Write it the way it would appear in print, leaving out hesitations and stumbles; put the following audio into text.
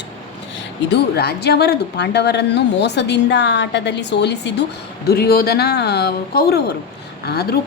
ಇದು ರಾಜ್ಯ ಅವರದು. ಪಾಂಡವರನ್ನು ಮೋಸದಿಂದ ಆಟದಲ್ಲಿ ಸೋಲಿಸಿದ್ದು ದುರ್ಯೋಧನ, ಕೌರವರು. ಆದರೂ.